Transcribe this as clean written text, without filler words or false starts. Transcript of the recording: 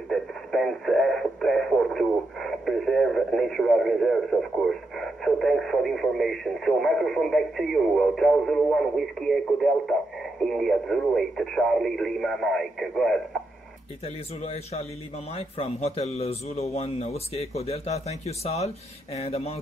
That spends effort to preserve natural reserves, of course. So thanks for the information. So microphone back to you. Hotel Zulu 1 Whiskey Echo Delta, India Zulu 8 Charlie Lima Mike. Go ahead. Italy Zulu 8 Charlie Lima Mike from Hotel Zulu 1 Whiskey Echo Delta. Thank you, Sal. And among